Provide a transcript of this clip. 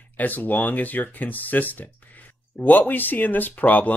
as long as you're consistent. What we see in this problem